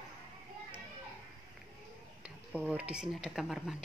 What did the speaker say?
Dapur, di sini ada kamar mandi.